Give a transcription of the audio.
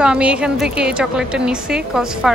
তো আমি এখান থেকে এই চকলেটটা নিছি, কজ।